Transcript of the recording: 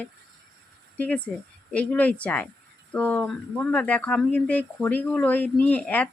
ঠিক আছে, এইগুলোই চায়। তো বন্ধুরা দেখো, আমি কিন্তু এই খড়িগুলোই নিয়ে এত।